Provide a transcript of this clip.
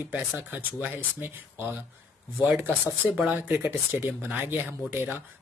पैसा खर्च हुआ है इसमें और वर्ल्ड का सबसे बड़ा क्रिकेट स्टेडियम बनाया गया है मोटेरा।